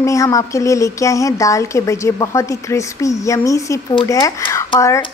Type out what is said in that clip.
में हम आपके लिए लेके आए हैं दाल के भजिए। बहुत ही क्रिस्पी यमी सी फूड है और।